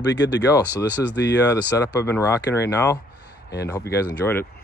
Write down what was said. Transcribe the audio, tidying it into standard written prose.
Be good to go. So this is the setup I've been rocking right now, and I hope you guys enjoyed it.